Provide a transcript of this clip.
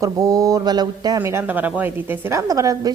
ভোরবেলা উঠতে আমি রান্না বাড়া বয় দিতেছি। রান্না বাড়া।